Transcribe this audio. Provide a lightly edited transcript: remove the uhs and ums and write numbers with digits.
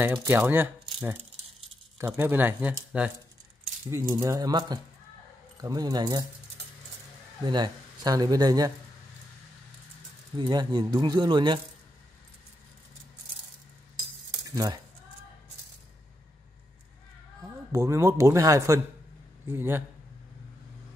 Này em kéo nhá, này, cặp mép bên này nhé, đây quý vị nhìn nhá, em mắc này, cặp mép bên này nhá, bên này sang đến bên đây nhá, quý vị nhá, nhìn đúng giữa luôn nhá. Này, 41 42 phân quý vị nhá.